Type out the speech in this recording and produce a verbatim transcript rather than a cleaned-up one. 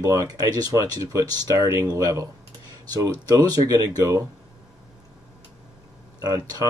Block, I just want you to put starting level. So those are going to go on top.